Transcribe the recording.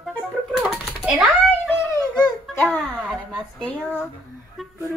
プルプル。えらいね、 Good girl。待ってよ。プル。